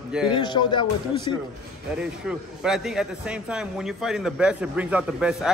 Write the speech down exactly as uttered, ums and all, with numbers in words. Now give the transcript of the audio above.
Yeah, He didn't show that with Usyk. True. That is true. But I think at the same time, when you're fighting the best, it brings out the best.